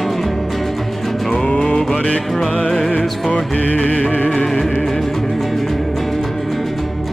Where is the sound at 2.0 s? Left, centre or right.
Left.